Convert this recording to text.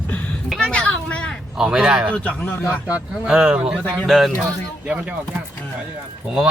มันจะออกไหมล่ะ ออกไม่ได้ว่ะ จอดข้างนอกดีกว่า จอดข้างนอก เออเดิน เดี๋ยวมันจะออกยาก ผมก็ว่า